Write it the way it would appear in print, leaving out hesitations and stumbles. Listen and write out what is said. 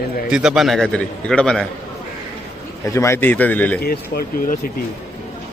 तिथं पण आहे काहीतरी, इकडं पण आहे. याची माहिती इथं दिलेली आहे. Case for curiosity.